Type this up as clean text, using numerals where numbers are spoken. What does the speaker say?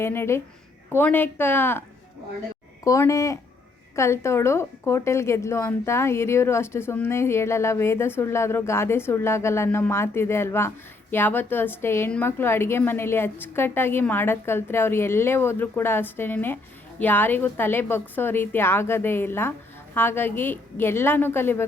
ಏನು ಹೇಳಿ, ಕೋಣೆ ಕಲ್ತೋಳು ಕೋಟೆಲಿ ಗೆದ್ಲು ಅಂತ ಹಿರಿಯರು ಅಷ್ಟು ಸುಮ್ಮನೆ ಹೇಳಲ್ಲ. ವೇದ ಸುಳ್ಳಾದರೂ ಗಾದೆ ಸುಳ್ಳಾಗಲ್ಲ ಅನ್ನೋ ಮಾತಿದೆ ಅಲ್ವಾ. ಯಾವತ್ತೂ ಅಷ್ಟೇ ಹೆಣ್ಮಕ್ಳು ಅಡುಗೆ ಮನೇಲಿ ಅಚ್ಚುಕಟ್ಟಾಗಿ ಮಾಡೋದು ಕಲಿತ್ರೆ ಅವ್ರು ಎಲ್ಲೇ ಹೋದರೂ ಕೂಡ ಅಷ್ಟೇನೆ, ಯಾರಿಗೂ ತಲೆ ಬಗ್ಸೋ ರೀತಿ ಆಗೋದೇ ಇಲ್ಲ. ಹಾಗಾಗಿ ಎಲ್ಲನೂ ಕಲಿಬೇಕು.